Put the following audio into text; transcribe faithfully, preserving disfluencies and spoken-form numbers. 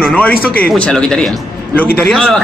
¿No? He visto que... Pucha, lo quitaría. ¿Lo quitarías? No lo.